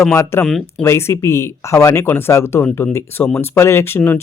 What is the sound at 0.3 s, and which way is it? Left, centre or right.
Speech, left.